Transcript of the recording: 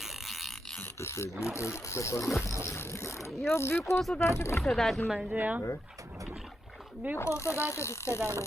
Şey, büyük ölçü yapan. Yok, büyük olsa daha çok hissederdim bence ya. He? Büyük olsa daha çok hissederdim.